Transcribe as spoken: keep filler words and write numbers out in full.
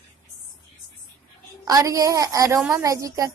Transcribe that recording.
और ये है एरोमा मैजिक का।